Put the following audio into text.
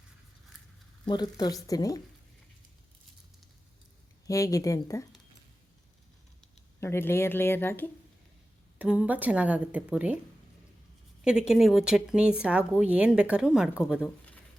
ಮುರಿದು ತೋರಿಸ್ತೀನಿ ಹೇಗಿದೆ ಅಂತ. ನೋಡಿ, ಲೇಯರ್ ಲೇಯರ್ ಆಗಿ ತುಂಬ ಚೆನ್ನಾಗಾಗುತ್ತೆ ಪೂರಿ. ಇದಕ್ಕೆ ನೀವು ಚಟ್ನಿ, ಸಾಗು ಏನು ಬೇಕಾದ್ರೂ ಮಾಡ್ಕೋಬೋದು.